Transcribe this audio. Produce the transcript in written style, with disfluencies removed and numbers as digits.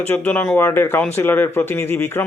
14 নং ওয়ার্ডের কাউন্সিলরের প্রতিনিধি বিক্রম।